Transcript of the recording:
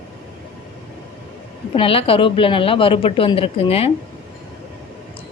இப்போ நல்லா கருவேப்பிலை நல்லா வறுபட்டு வந்திருக்குங்க.